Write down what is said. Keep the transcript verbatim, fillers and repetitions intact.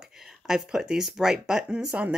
I've put these bright buttons on the